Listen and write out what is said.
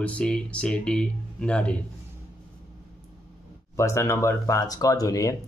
તુલસી, શેરડી, નારિયેળ. પ્રશ્ન નંબર 5 ક જોઈ લઈએ.